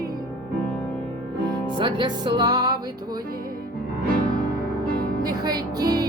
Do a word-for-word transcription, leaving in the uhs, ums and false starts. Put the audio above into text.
Задля слави Твоєї, нехай ті.